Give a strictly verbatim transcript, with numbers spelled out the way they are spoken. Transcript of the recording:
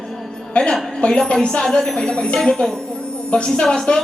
है ना? पहिला पैसा आलं ते पहिला पैसा घेतो, बक्षिसा वाचतो.